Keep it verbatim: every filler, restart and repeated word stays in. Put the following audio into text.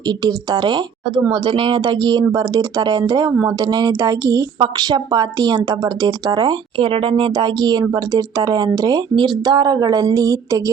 ಇಟ್ಟಿರ್ತಾರೆ. ಅದು ಮೊದಲನೇದಾಗಿ ಏನ್ ಬರ್ದಿರ್ತಾರೆ ಅಂದ್ರೆ, ಮೊದಲನೇದಾಗಿ ಪಕ್ಷಪಾತಿ ಅಂತ ಬರ್ದಿರ್ತಾರೆ. ಎರಡನೇದಾಗಿ ಏನ್ ಬರ್ದಿರ್ತಾರೆ ಅಂದ್ರೆ, ನಿರ್ಧಾರಗಳಲ್ಲಿ ತೆಗೆ.